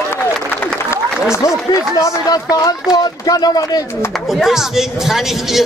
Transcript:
Ich muss wissen, ob ich das verantworten kann oder nicht. Und deswegen kann ich Ihre